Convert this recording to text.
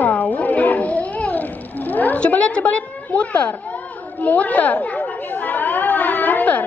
Tahu. Coba lihat, coba lihat. Muter. Muter. Muter.